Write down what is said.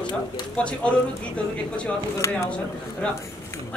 पछि अरू अरू गीतहरू एकपछि अर्को गर्दै आउँछन् र।